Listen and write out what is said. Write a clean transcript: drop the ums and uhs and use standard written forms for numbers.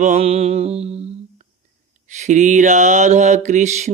Shri Radha Krishna.